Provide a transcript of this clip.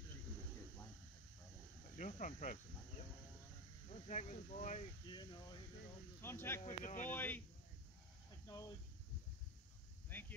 Your front, Trav. Yep. Contact with the boy. Yeah, no, I hit it. Contact with the boy. Acknowledged. Thank you.